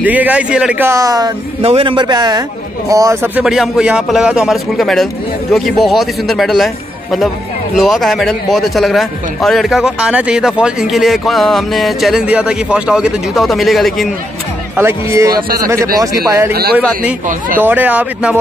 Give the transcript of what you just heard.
देखिए गाइस, ये लड़का 9वें नंबर पे आया है और सबसे बढ़िया हमको यहाँ पर लगा तो हमारे स्कूल का मेडल, जो कि बहुत ही सुंदर मेडल है, मतलब लोहा का है मेडल, बहुत अच्छा लग रहा है। और लड़का को आना चाहिए था फर्स्ट, इनके लिए हमने चैलेंज दिया था कि फर्स्ट आओगे तो जूता वूता मिलेगा, लेकिन हालांकि ये अपने समय से पहुंच नहीं पाया, लेकिन कोई बात नहीं, दौड़े आप इतना।